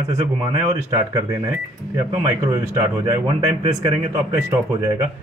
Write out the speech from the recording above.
से घुमाना है और स्टार्ट कर देना है, ये आपका माइक्रोवेव स्टार्ट हो जाएगा। One time press करेंगे तो आपका स्टॉप हो जाएगा।